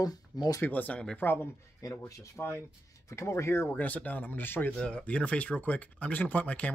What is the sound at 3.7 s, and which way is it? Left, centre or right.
Speech, left.